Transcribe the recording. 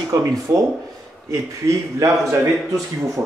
Comme il faut. Et puis là, vous avez tout ce qu'il vous faut.